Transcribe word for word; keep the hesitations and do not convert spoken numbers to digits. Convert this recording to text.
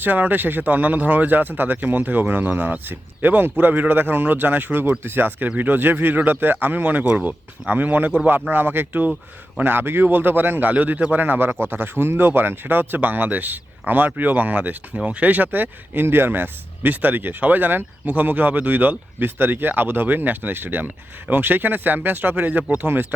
ওঠে, সেই সাথে অন্যান্য ধর্মের যারা আছেন তাদেরকে মন থেকে অভিনন্দন জানাচ্ছি এবং পুরো ভিডিওটা দেখার অনুরোধ জানাই শুরু করতেছি আজকের ভিডিও। যে ভিডিওটাতে আমি মনে করব আমি মনে করব আপনারা আমাকে একটু মানে আবেগীও বলতে পারেন, গালিও দিতে পারেন, আবার কথাটা শুনতেও পারেন। সেটা হচ্ছে বাংলাদেশ, আমার প্রিয় বাংলাদেশ, এবং সেই সাথে ইন্ডিয়ার ম্যাচ বিশ তারিখে। সবাই জানেন মুখোমুখি হবে দুই দল বিশ তারিখে আবুধাবির ন্যাশনাল স্টেডিয়ামে, এবং সেইখানে চ্যাম্পিয়ন্স ট্রফির এই যে প্রথম।